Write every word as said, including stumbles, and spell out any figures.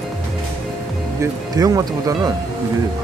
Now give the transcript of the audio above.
이게 대형마트보다는 이게.